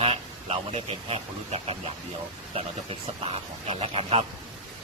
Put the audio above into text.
ฮะเราไม่ได้เป็นแค่คนรู้จักกันอย่างเดียว แต่เราจะเป็น star ของกันและกันครับ